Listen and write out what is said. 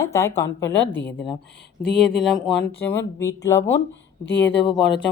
তাই কর্নফ্লাওয়ার দিয়ে দিলাম। দিয়ে দিলাম 1 চামচ বিট লবণ, দিয়ে দেবো বড় চামচ।